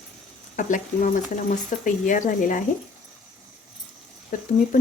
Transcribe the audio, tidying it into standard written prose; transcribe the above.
आपला किमा मसाला मस्त तयार झालेला आहे. तर तुम्ही पण.